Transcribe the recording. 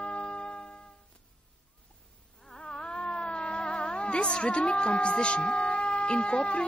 This rhythmic composition incorporates